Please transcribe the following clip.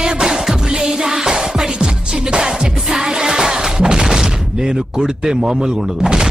నేను కొడితే మామూలుగా ఉండదు.